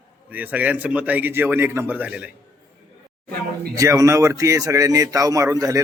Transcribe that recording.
म्हणजे सगळ्यांचं मत आहे की जेवण एक नंबर झालेलं आहे. जेवणावरती सगळ्यांनी ताव मारून झालेलं.